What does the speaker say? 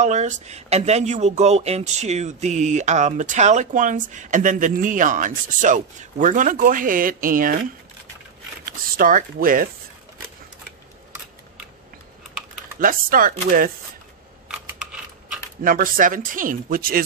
Colors, and then you will go into the metallic ones and then the neons. So we're going to go ahead and start with, let's start with number 17, which is